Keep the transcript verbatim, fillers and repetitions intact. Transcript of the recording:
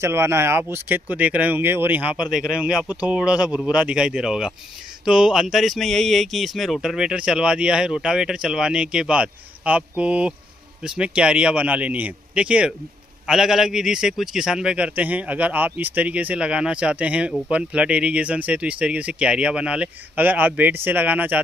चलवाना है। आप उस खेत को देख रहे होंगे और यहाँ पर देख रहे होंगे, आपको थोड़ा सा भुरभुरा दिखाई दे रहा होगा। तो अंतर इसमें यही है कि इसमें रोटावेटर चलवा दिया है। रोटावेटर चलवाने के बाद आपको इसमें क्यारियाँ बना लेनी है। देखिए अलग अलग विधि से कुछ किसान भाई करते हैं। अगर आप इस तरीके से लगाना चाहते हैं open flood irrigation से तो इस तरीके से क्यारियाँ बना लें। अगर आप बेड से लगाना चाहते